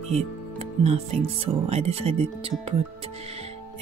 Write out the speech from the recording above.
eat nothing. So I decided to put